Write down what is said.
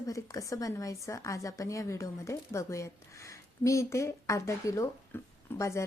भरीत कसं बनवायचं आज आपण या व्हिडिओमध्ये बघूयात. मी इथे अर्धा किलो बाजार.